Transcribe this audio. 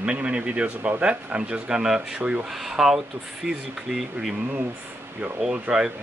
Many, many videos about that. I'm just gonna show you how to physically remove your old drive.